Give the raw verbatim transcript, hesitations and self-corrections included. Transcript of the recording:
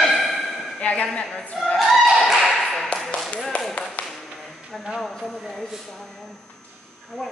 Yeah, I got them at Nordstrom Rack for fifty bucks, Yeah. fifty bucks. I know, some of those at the high end. I went.